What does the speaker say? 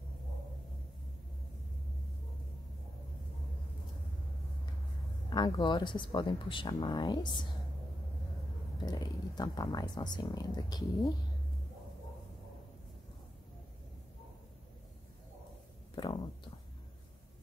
Agora, vocês podem puxar mais. Peraí, tampar mais nossa emenda aqui. Pronto.